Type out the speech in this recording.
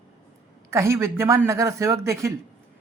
काही विद्यमान नगरसेवक देखील.